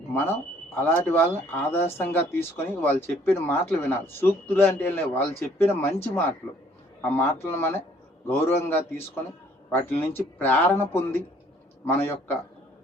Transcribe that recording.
మనం అలాంటి వాళ్ళని ఆదర్శంగా తీసుకొని వాళ్ళు చెప్పిన మాటలు వినాలి. సూక్తులు అంటే ఏం లేదు, వాళ్ళు చెప్పిన మంచి మాటలు, ఆ మాటలను మనం గౌరవంగా తీసుకొని వాటి నుంచి ప్రేరణ పొంది మన యొక్క